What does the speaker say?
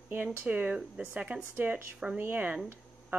into the second stitch from the end.